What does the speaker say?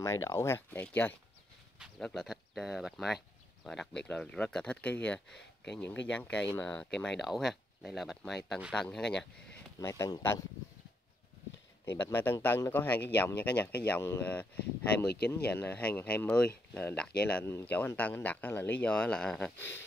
Mai đổ ha, để chơi. Rất là thích bạch mai và đặc biệt là rất là thích những cái dáng cây mà cây mai đổ ha. Đây là bạch mai Tân Tân ha cả nhà, mai Tân Tân. Thì bạch mai Tân Tân nó có hai cái dòng nha cả nhà, cái dòng 2019 và 2020 là đặt vậy là chỗ anh Tân anh đặt là lý do là.